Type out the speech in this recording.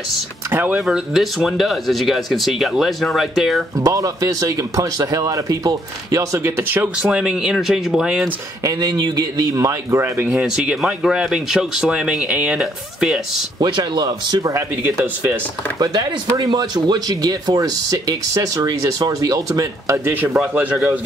However, this one does, as you guys can see. You got Lesnar right there, balled up fist so you can punch the hell out of people. You also get the choke slamming interchangeable hands, and then you get the mic grabbing hands. So you get mic grabbing, choke slamming, and fists, which I love. Super happy to get those fists. But that is pretty much what you get for his accessories as far as the Ultimate Edition Brock Lesnar goes.